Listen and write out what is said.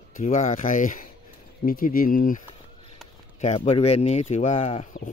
ถือว่าใคร มีที่ดิน แถบบริเวณนี้ถือว่า